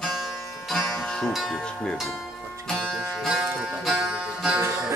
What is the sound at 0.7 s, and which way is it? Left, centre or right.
Music, centre.